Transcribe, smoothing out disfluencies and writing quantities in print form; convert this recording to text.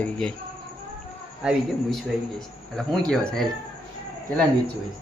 આવી ગઈ, આવી ગઈ, મૂછું આવી ગઈ છે. એટલે હું કહેવા સાહેબ, કેટલા વેચવું હોય?